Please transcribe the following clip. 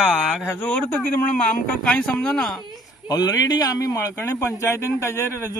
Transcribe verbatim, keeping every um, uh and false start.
हेजो अर्थ कितें म्हणून आमकां कांय समजना. ऑलरेडी आमी मळकर्णे पंचायतीन ताजेर.